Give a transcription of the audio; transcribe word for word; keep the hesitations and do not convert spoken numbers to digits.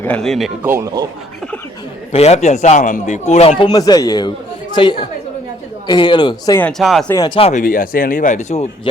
ကန်စင်းနေအကုန်လုံးဘယ်ကပြန်စားမှမသိကိုတော်ဖုံးမဆက်ရဲဘူးစိတ် အေးအဲ့လိုစိတ်ဟန်ချစိတ်ဟန်ချပေးပြီ။အဲ့စိတ်ဟန်လေးပါတချို့။